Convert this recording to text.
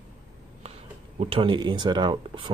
We'll turn it inside out.